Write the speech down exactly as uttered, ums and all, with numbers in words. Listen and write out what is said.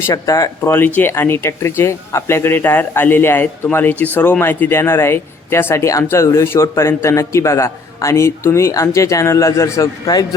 शकता, ट्रॉलीचे आणि ट्रॅक्टरचे आपल्याकडे टायर आलेले आहेत. तुम्हाला याची सर्व माहिती देणार आहे, त्यासाठी आमचा व्हिडिओ शेवटपर्यंत नक्की बघा आणि तुम्ही आमच्या चॅनलला जर सबस्क्राईब.